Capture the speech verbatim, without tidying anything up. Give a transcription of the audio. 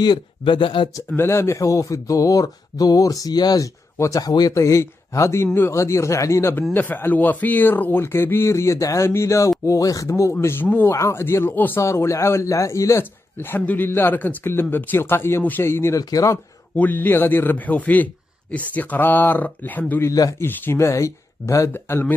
بدأت ملامحه في الظهور، ظهور سياج وتحويطه. هذه النوع غادي يرجع لينا بالنفع الوفير والكبير، يد عاملة وغيخدموا مجموعة ديال الأسر والعائلات. الحمد لله راه كنتكلم بتلقائية مشاهدينا الكرام، واللي غادي نربحوا فيه استقرار الحمد لله اجتماعي بهذا المنطقة.